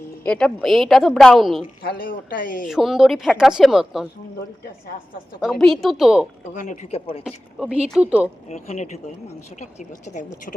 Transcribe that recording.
এটা তো ব্রাউনি। তাহলে ওটা সুন্দরী ফ্যাকাশে মতন। সুন্দরীটা সে আস্তে আস্তে ও ভীতু তো। ওখানে ঢুকে পড়েছে। ও ভীতু তো। ওখানে ঢুকে মাংসটা কি বলছে দেখবো ছোট।